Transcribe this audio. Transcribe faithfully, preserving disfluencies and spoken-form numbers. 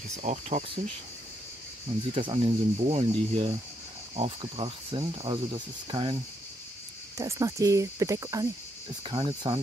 Ist auch toxisch. Man sieht das an den Symbolen, die hier aufgebracht sind. Also das ist kein... Da ist noch die Bedeckung. Ah, nee. Ist keine Zahn.